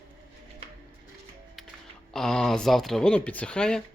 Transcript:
А завтра воно підсихає.